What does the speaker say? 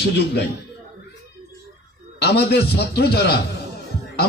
সুযোগ নাই। আমাদের ছাত্র যারা।